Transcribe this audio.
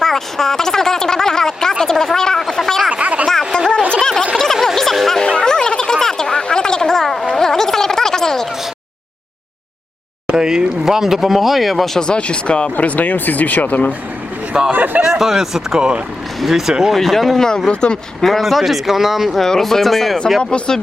Так же само, коли на цих барабанах грали, краски ці були, фаєра, да, то було чудесно. Хотілося б, ну, більше оновлення цих концертів, а не так, як було, ну, одні й ті самі репертуари кожен рік. Вам допомагає ваша зачіска при знайомстві з дівчатами? Так, 100%. Дивіться. Ой, я не знаю, просто моя зачіска, вона робиться сама по собі.